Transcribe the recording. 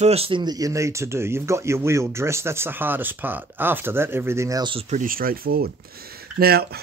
First thing that you need to do, you've got your wheel dressed, that's the hardest part. After that, everything else is pretty straightforward. Now,